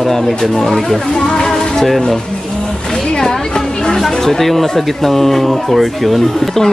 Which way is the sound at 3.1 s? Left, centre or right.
Centre.